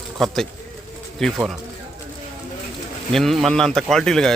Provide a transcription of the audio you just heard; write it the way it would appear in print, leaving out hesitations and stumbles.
కొత్త 3-4 నిన్న మొన్న అంత క్వాలిటీలుగా.